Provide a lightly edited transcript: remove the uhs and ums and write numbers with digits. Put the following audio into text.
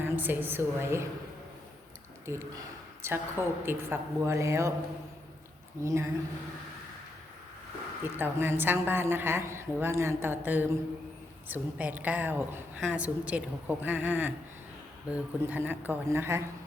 น้ำสวยๆ ติดชักโครกติดฝักบัวแล้ว นี่นะ ติดต่องานสร้างบ้านนะคะ หรือว่างานต่อเติม 089 507 6655 เบอร์คุณธนกรนะคะ